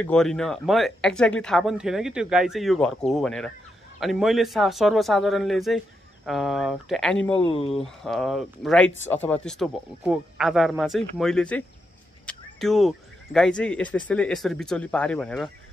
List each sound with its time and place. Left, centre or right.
0.0 s speech: centre
7.4 s speech: left
8.0 s speech: centre